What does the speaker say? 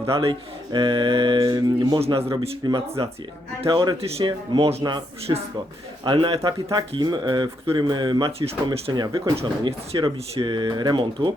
Dalej można zrobić klimatyzację. Teoretycznie można wszystko, ale na etapie takim, w którym macie już pomieszczenia wykończone, nie chcecie robić remontu,